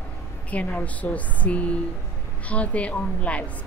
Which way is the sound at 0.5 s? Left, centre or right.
Centre.